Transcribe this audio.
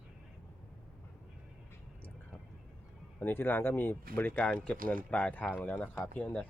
นะครับ วันนี้ที่ร้านก็มีบริการเก็บเงินปลายทางแล้วนะครับพี่ท่านใด